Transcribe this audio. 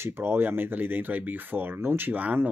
Si provi a metterli dentro ai Big Four, non ci vanno.